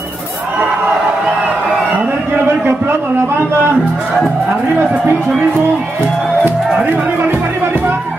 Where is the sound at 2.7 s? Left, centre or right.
Right.